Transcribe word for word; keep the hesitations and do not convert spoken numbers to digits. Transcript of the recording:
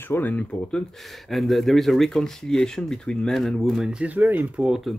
And important, and uh, there is a reconciliation between men and women. It is very important.